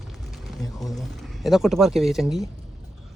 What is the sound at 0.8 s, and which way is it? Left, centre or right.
Speech, centre.